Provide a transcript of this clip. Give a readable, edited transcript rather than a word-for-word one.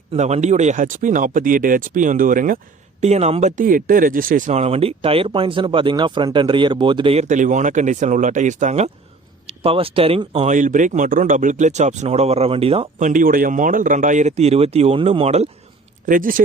இந்த வண்டியுடைய HP 48 HP வந்து வருங்க. TN 58 registration ஆன வண்டி. டயர் பாயிண்ட்ஸ்னு பார்த்தீங்கன்னா front and rear both tyre தெளிவான கண்டிஷனில் உள்ள டயர்ஸ் தாங்க. Power steering, oil break மற்றும் டபுள் கிளச் ஆப்ஷனோட வர்ற வண்டி தான். வண்டியுடைய model 2021 model. Registration.